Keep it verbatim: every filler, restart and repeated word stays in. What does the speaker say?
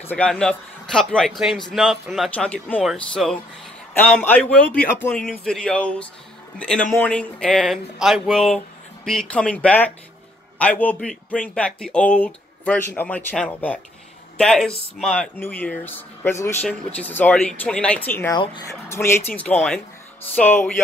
'Cause I got enough copyright claims enough. I'm not trying to get more. So, um, I will be uploading new videos in the morning, and I will be coming back. I will be bring back the old version of my channel back. That is my New Year's resolution, which is it's already twenty nineteen now. twenty eighteen's gone. So, yeah.